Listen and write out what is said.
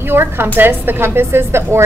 Your compass. The compass is the